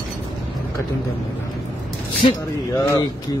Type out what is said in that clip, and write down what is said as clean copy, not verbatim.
Cutting करने का। अरे यार। एक ही।